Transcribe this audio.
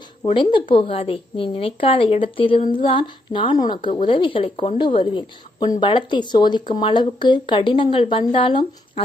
உடைந்து போகாதே. நீ நினைக்காத இடத்திலிருந்துதான் நான் உனக்கு உதவிகளை கொண்டு வருவேன். உன் பலத்தை சோதிக்கும் அளவுக்கு கடினங்கள் வந்தாலும்.